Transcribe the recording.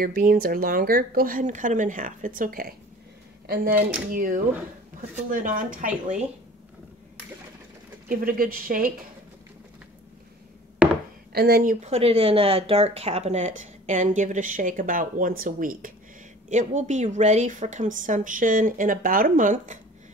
Your beans are longer, go ahead and cut them in half. It's okay. And then you put the lid on tightly, give it a good shake, and then you put it in a dark cabinet and give it a shake about once a week. It will be ready for consumption in about a month.